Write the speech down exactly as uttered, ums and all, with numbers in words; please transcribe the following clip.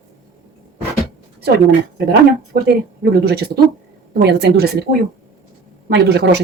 Сьогодні у мене прибирання в квартирі. Люблю дуже чистоту, тому я за цим дуже слідкую. Маю дуже хороший.